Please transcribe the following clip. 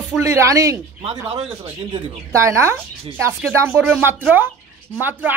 Fully running. মাদি ভালো হয়ে গেছে ভাই, ডিম দিয়ে দিব। তাই না? আজকে দাম পড়বে মাত্র মাত্র।